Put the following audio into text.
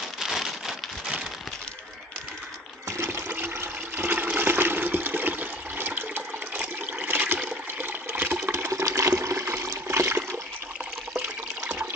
(no speech)